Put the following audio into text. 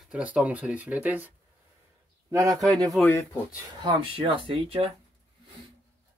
Trebuie să stau mult să le sfiletez. Dar dacă ai nevoie, poți. Am și astea aici.